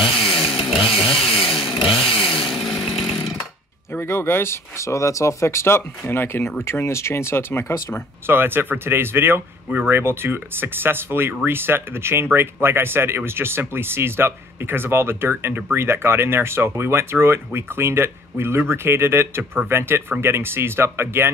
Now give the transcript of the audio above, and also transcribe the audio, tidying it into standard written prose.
There we go, guys. So that's all fixed up and I can return this chainsaw to my customer. So that's it for today's video. We were able to successfully reset the chain brake. Like I said, it was just simply seized up because of all the dirt and debris that got in there. So we went through it, we cleaned it, we lubricated it to prevent it from getting seized up again.